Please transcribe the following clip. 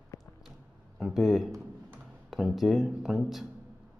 On peut printer, print.